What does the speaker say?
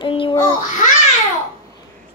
Anywhere. Ohio.